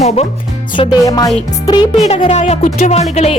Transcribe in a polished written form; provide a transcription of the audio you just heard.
മോബും ശ്രദ്ധേയമായി. സ്ത്രീ പീഡകരായ കുറ്റവാളികളെ